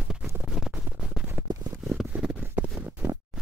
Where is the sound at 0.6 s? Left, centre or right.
Centre.